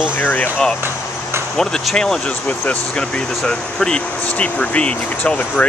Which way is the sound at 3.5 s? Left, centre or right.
Centre.